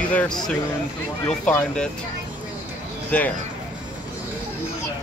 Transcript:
Be there soon. You'll find it there.